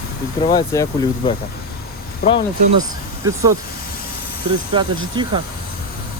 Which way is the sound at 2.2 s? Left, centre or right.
Left.